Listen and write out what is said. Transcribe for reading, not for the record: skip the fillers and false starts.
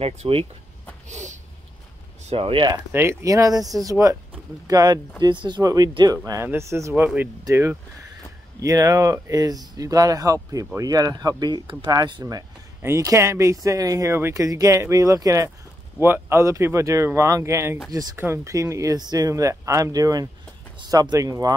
Next week. So yeah, they, you know, this is what God, this is what we do, man. This is what we do, you know, is you got to help people. You got to help, be compassionate. And you can't be sitting here because you can't be looking at what other people are doing wrong and just completely assume that I'm doing something wrong.